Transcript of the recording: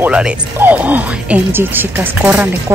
Oh, MG, chicas, corran.